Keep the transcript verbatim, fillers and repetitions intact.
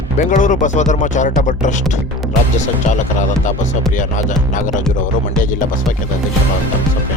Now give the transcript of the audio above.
ಬೆಂಗಳೂರು ಬಸವಧರ್ಮ charitable trust ರಾಜ್ಯ ಸಂಚಾಲಕರಾದಂಥ ಬಸವಪ್ರಿಯ ನಾಜ ನಾಗರಾಜುರವರು, ಮಂಡ್ಯ ಜಿಲ್ಲಾ ಬಸವ ಕೇಂದ್ರ ಅಧ್ಯಕ್ಷರಾದಂಥ ಬಸವಪ್ರಿಯ.